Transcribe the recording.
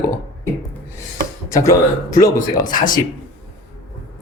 자, 그러면 불러보세요. 40.